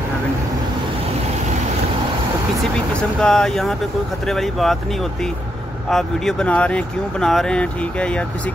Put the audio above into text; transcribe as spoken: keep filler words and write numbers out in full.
तो किसी भी किस्म का यहाँ पे कोई ख़तरे वाली बात नहीं होती। आप वीडियो बना रहे हैं, क्यों बना रहे हैं, ठीक है, या किसी।